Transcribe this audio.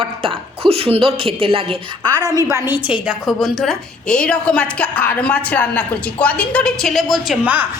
ভর্তা খুব সুন্দর খেতে লাগে। আর আমি বানিয়েছি এই দেখো বন্ধুরা, এই রকম আজকে আর মাছ রান্না করেছি। কদিন ধরে ছেলে বলছে মা।